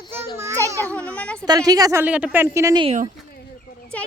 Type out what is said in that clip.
চারটা হনুমান আছে। তাহলে ঠিক আছে, হলে একটা প্যান্ট কিনে নিও।